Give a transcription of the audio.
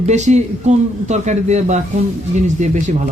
বেশি কোন তরকারি দিয়ে বা কোন জিনিস দিয়ে বেশি ভালো?